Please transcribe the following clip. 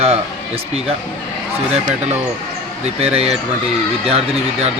ఎస్పీగా సూర్యాపేటలో ప్రిపేర్ అయ్యేటువంటి విద్యార్థిని విద్యార్థులు.